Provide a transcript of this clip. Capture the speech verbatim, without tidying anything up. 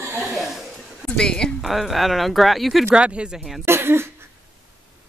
B. I, I don't know. Grab. You could grab his hands.